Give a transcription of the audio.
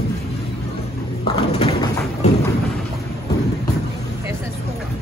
Pasta er stor.